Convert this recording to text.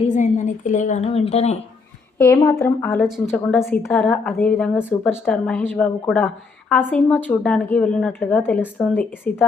Release అయిందని తెలియగానే వెంటనే ఏమాత్రం ఆలోచించకుండా సితార, అదేవిధంగా సూపర్ స్టార్ మహేష్ బాబు కూడా ఆ సినిమా చూడడానికి వెళ్ళినట్లుగా తెలుస్తుంది. సితార.